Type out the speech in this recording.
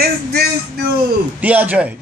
It's this dude. DeAndre.